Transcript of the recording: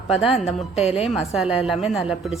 அப்போ தான் இந்த முட்டையிலேயும் மசாலா எல்லாமே நல்லா பிடிச்சி.